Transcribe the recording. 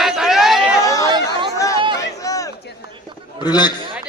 Relax.